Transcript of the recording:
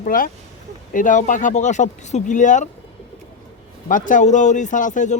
আপনারা। এটাও পাখা পোকা সব কিছু ক্লিয়ার, বাচ্চা উড়াউড়ি ছাড়াছাড়ির জন্য।